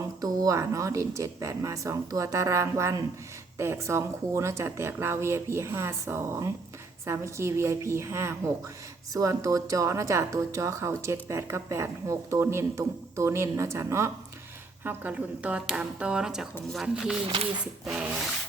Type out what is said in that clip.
ตัวเนาะเด่น 7 8 มา 2 ตัวตารางวัน แตก 2 คูเนาะจะแตกลาว VIP 52 สามัคคี VIP 56 ส่วนตัวจอเนาะจ้ะตัวจอเขา78 กับ 86 ตัวเน้นตรงตัวเน้นเนาะจ้ะเนาะ เฮากระลุ่นต่อตามต่อเนาะจากของวันที่ 28